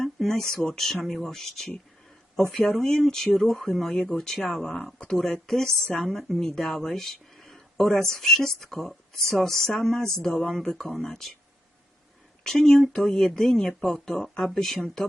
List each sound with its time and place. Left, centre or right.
0.0 s speech: centre
2.8 s speech: centre
12.4 s speech: centre